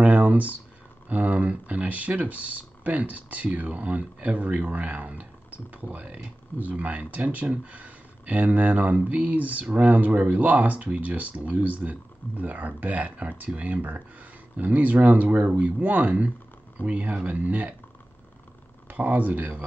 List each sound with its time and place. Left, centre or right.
0.0 s a sound: right
1.0 s speech: right
18.9 s speech: right